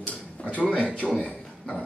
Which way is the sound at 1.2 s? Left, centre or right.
Left.